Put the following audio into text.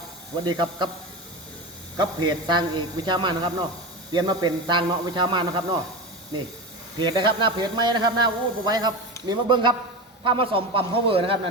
สวัสดีครับกับเพจสร้างเอกวิชามานนะครับเนาะเปลี่ยนมาเป็นสร้างเนาะวิชามานนะครับเนาะนี่เพจนะครับหน้าเพจไม่นะครับหน้าโอ้ผมไว้ครับนี่มาเบิ้งครับพามาส่อมปั๊ม power นะครับ.